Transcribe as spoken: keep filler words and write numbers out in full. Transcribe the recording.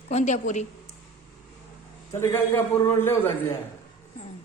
कोणत्या पोरी? तरी गंगापूर रोडले होता त्या.